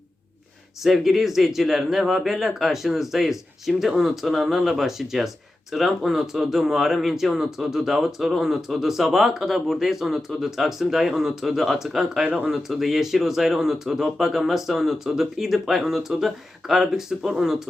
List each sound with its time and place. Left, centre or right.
0.8 s speech: centre